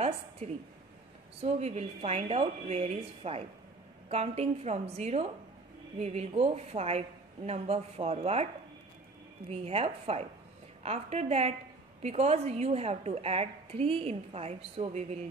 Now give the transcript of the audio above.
Plus 3. So we will find out where is 5. Counting from 0, we will go 5 number forward. We have 5. After that, because you have to add 3 in 5, so we will